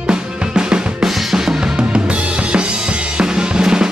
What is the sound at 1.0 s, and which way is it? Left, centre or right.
Drum kit, centre.